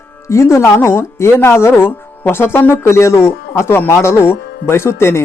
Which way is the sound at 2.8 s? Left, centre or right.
Left.